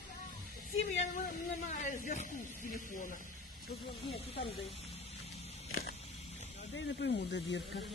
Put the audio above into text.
Всім я немає зв'язку з телефона. Ні, це там де. А де я не пойму, де дірка.